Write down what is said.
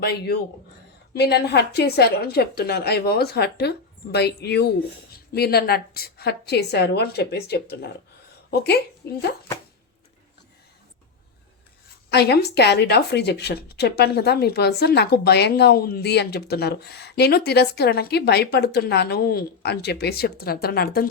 By you. మీరు నన్ను hurt చేశారు అని చెప్తున్నారు. I was hurt by you. మీరు నన్ను హర్ట్ చేశారు అని చెప్పేసి చెప్తున్నారు. ఓకే, ఇంకా I am scared of rejection. చెప్పాను కదా, మీ పర్సన్ నాకు భయంగా ఉంది అని చెప్తున్నారు. నేను తిరస్కరణకి భయపడుతున్నాను అని చెప్పేసి చెప్తున్నారు. తనని అర్థం.